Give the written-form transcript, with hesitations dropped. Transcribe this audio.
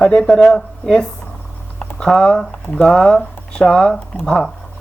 ಅದೇ ಥರ ಎಸ್, ಖ, ಗ, ಚ, ಭ.